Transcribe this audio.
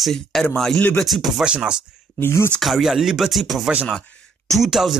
Ɛde ma Liberty Professionals ne youth career, Liberty Professional 2000.